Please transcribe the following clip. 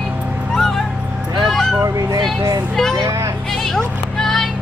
4, 5, Dance for me, Nathan. 6, 7, 8, 9.